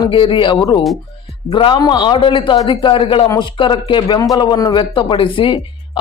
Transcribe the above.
ಅವರು ಗ್ರಾಮ ಆಡಳಿತ ಅಧಿಕಾರಿಗಳ ಮುಷ್ಕರಕ್ಕೆ ಬೆಂಬಲವನ್ನು ವ್ಯಕ್ತಪಡಿಸಿ.